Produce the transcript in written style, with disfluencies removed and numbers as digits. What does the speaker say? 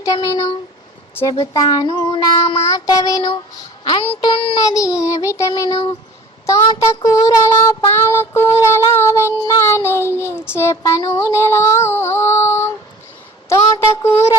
Vitamin? చెబుతాను నా మాట విను, అంటున్నది ఏ విటమిను? తోటకూరలో, పాలకూరలో, వెన్న, నెయ్యి, చేప నూనెలో, తోటకూర.